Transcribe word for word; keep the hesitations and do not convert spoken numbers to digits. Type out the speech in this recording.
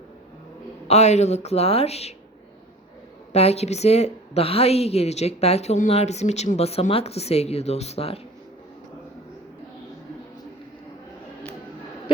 Ayrılıklar belki bize daha iyi gelecek. Belki onlar bizim için basamaktı sevgili dostlar.